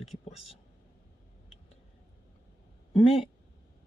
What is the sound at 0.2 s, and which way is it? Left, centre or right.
Speech, left.